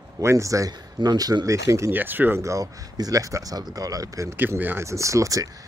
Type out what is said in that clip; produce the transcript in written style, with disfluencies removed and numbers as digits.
Wednesday, nonchalantly thinking, yes, through on goal. He's left that side of the goal open, give him the eyes and slot it.